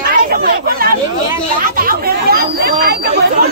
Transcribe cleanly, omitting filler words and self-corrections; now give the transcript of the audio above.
Tay cho Nguyễn Quýnh Lâm. Đả đảo miền Nam, tiếp tay cho Nguyễn.